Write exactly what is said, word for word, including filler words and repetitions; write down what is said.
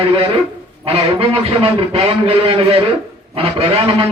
గారు, మన ఉప ముఖ్యమంత్రి పవన్ కళ్యాణ్ గారు, మన ప్రధానమంత్రి.